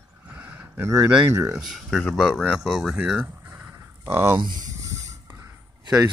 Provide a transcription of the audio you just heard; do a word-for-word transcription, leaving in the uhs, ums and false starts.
And very dangerous. There's a boat ramp over here. Um, case.